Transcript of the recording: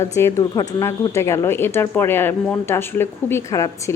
যে দুর্ঘটনা ঘটে গেল, এটার পরে মনটা আসলে খুবই খারাপ ছিল।